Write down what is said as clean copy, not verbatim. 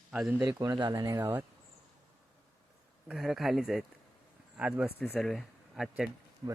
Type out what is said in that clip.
अजून तरी कोणच आला नाही गावात, घरं खालीच आहेत. आज बसतील सर्व आजच्या.